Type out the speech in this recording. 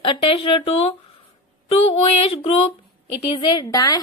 Attached to 2OH group. It is a.